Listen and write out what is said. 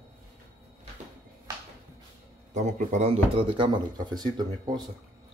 Estamos preparando detrás de cámara el cafecito de mi esposa.